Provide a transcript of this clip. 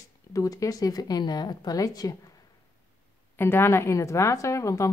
Doe het eerst even in het paletje en daarna in het water, want dan